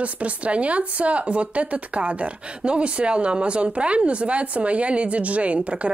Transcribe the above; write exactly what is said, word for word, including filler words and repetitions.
Распространяться вот этот кадр. Новый сериал на Amazon Prime называется «Моя леди Джейн» про